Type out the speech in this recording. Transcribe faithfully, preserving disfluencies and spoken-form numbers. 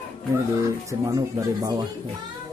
Ini di Cimanuk dari bawah.